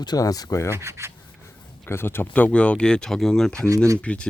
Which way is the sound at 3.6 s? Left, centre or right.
Right.